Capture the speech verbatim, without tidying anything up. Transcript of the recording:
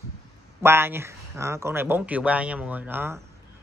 ba nha. Đó, con này bốn triệu ba nha mọi người. Đó.